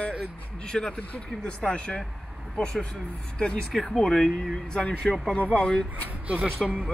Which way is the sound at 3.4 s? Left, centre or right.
Left.